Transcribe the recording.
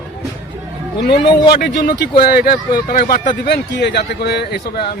অন্য অন্য ওয়ার্ডের জন্য কি এটা তারা বার্তা দিবেন কি, যাতে করে এসব?